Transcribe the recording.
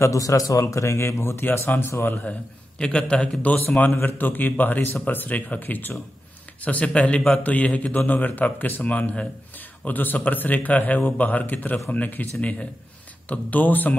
का दूसरा सवाल करेंगे, बहुत ही आसान सवाल है। ये कहता है कि दो समान वृत्तों की बाहरी स्पर्श रेखा खींचो। सबसे पहली बात तो यह है कि दोनों वृत्त आपके समान है और जो स्पर्श रेखा है वो बाहर की तरफ हमने खींचनी है। तो दो समान